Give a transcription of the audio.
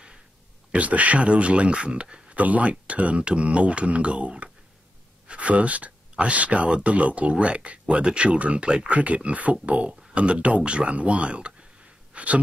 As the shadows lengthened, the light turned to molten gold. First, I scoured the local rec, where the children played cricket and football, and the dogs ran wild. Some